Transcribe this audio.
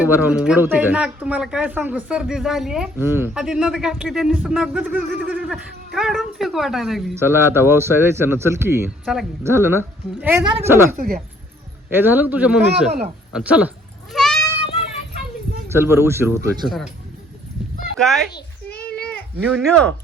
उभा राहून उडवते काय? नाक तुम्हाला काय सांगू, सर्दी झाली आहे. आधी नथ घातली त्यांनी, नाक गुज गुज गुज गुज गुज काढून फेक वाटायला लागली. चला आता व्यवसाय जायचं ना, चल की. चला की. झालं ना? ए, झालं का चला. मम्मी तुझ्या? ए, झालं का तुझ्या मम्मीचं? बोला. आणि चला चल बरं, उशीर होतोय, चल. चला. काय न्यू न्यू.